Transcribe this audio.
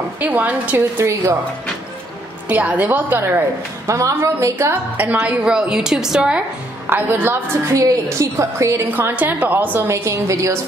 1, 2, 3, go. Yeah, they both got it right. My mom wrote makeup and Mayu wrote YouTube store. I would love to keep creating content, but also making videos.